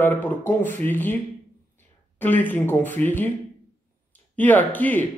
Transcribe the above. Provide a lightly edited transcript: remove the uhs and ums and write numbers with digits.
Por config, clique em config e aqui